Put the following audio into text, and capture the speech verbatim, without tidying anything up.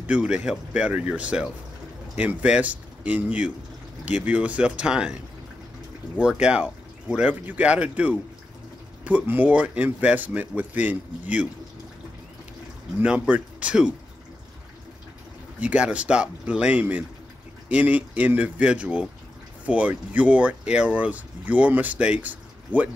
Do to help better yourself. Invest in you. Give yourself time. Work out. Whatever you gotta do, put more investment within you. Number two, you gotta stop blaming any individual for your errors, your mistakes. What